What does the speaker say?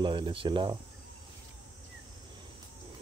La del ensilado.